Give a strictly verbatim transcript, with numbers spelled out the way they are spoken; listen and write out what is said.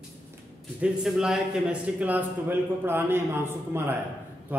दिल से बुलाया chemistry class twelve को पढ़ाने हिमांशु कुमार आया। तो।